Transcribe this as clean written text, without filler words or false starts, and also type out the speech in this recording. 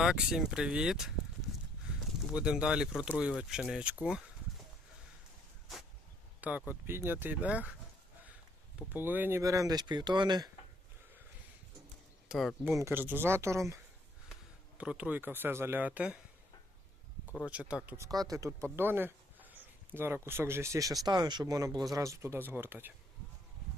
Так, всім привіт. Будемо далі протруювати пшеничку. Так, от піднятий бег. По половині беремо десь півтони. Так, бункер з дозатором. Протруйка все заляте. Коротше, так, тут скати, тут поддони. Зараз кусок жестіше ставимо, щоб можна було зразу туди згортати.